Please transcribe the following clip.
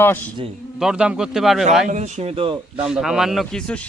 জি। দরদাম করতে পারবে ভাই? সামান্য কিছু সীমিত দাম দর করা যাবে। সামান্য কিছু।